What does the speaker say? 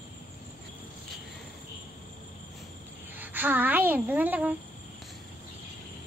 Hi, എന്ത് നല്ല.